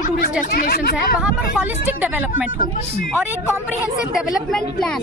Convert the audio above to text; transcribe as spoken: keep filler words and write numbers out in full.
Tourist destinations हैं, वहाँ पर हॉलिस्टिक डेवलपमेंट हो और एक comprehensive development plan.